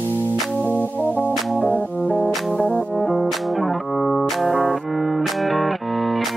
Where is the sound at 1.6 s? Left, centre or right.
Centre.